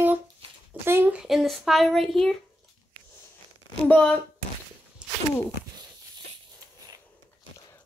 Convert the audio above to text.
Thing in this pile right here. But, ooh.